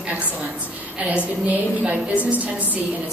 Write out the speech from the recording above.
Excellence and has been named by Business Tennessee in its